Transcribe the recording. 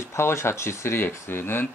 파워샷 G3X는